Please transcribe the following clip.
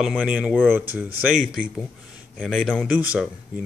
The money in the world to save people, and they don't do so.